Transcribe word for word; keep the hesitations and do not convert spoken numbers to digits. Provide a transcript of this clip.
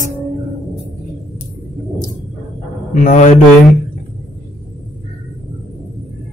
Now I doing.